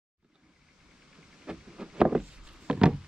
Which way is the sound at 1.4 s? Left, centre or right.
Right.